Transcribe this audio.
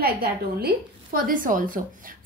Like that only for this also.